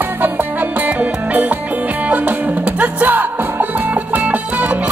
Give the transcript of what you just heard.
จ้า